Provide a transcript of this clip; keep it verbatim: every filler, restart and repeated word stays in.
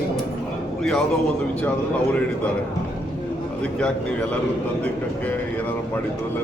ಅವ್ರು ಯಾವುದೋ ಒಂದು ವಿಚಾರದಲ್ಲಿ ಅವ್ರು ಹೇಳಿದ್ದಾರೆ. ಅದಕ್ಕೆ ಯಾಕೆ ನೀವು ಎಲ್ಲರಿಗೂ ತಂದಿಕ್ಕಕ್ಕೆ ಏನಾರು ಮಾಡಿದ್ರಲ್ಲೇ.